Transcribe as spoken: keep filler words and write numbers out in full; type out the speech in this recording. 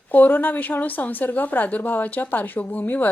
Corona विषाणू संसर्ग प्रादुर्भावाच्या पार्श्वभूमीवर.